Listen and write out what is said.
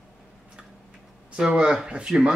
So a few months